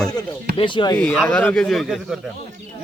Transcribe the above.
বেশি হয়। 11 কেজি হয়েছে।